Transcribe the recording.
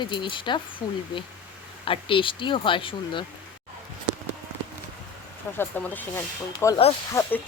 জিনিসটা ফুলবে আর টেস্টিও হয় সুন্দর। 6-7টার মতো সিঙ্গারি কলা হাতে।